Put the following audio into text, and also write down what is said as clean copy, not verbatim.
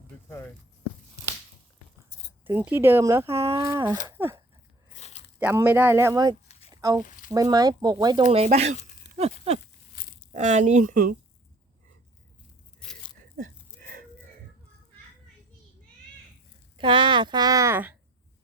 Bouquet. ถึงที่เดิมแล้วค่ะ จำไม่ได้แล้วว่าเอาใบไม้ปกไว้ตรงไหนบ้าง นี่หนึ่งค่ะค่ะ